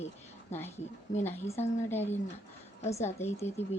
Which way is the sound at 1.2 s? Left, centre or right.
Centre.